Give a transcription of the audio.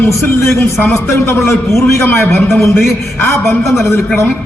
മുസ്ലിം ലീഗും സമസ്തയും തമ്മിലുള്ള ഒരു പൂർവികമായ ബന്ധമുണ്ട്. ആ ബന്ധം നിലനിൽക്കണം.